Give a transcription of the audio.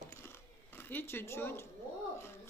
І чуть-чуть.